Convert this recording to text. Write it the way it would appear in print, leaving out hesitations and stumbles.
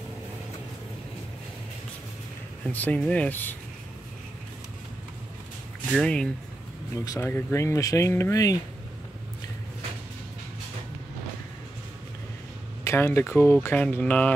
And seen this. Green. Looks like a green machine to me. Kinda cool, kinda not.